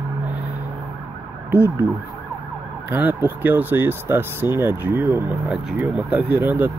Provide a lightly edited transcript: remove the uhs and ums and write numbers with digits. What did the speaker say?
Tudo. Ah, porque isso está assim, a Dilma está virando.